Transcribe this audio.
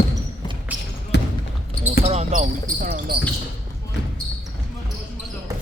오, 살아난다. 우리 팀 살아난다.